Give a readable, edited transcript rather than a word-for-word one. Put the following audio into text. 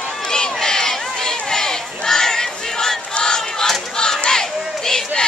Defense, defense, Pirates, we want the ball, we want the ball, hey! Defense.